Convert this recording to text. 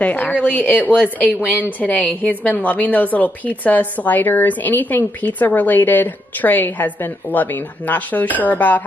Clearly, it was a win today. He's been loving those little pizza sliders. Anything pizza related, Trey has been loving. I'm not so sure about